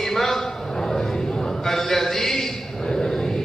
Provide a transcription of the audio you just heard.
الذي.